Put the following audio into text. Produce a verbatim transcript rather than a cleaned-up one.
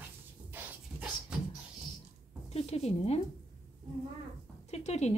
툴툴이는? 엄마. 툴툴이는?